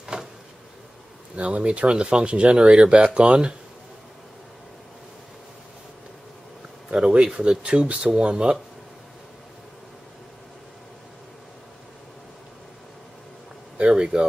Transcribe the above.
Now let me turn the function generator back on. Gotta wait for the tubes to warm up. There we go.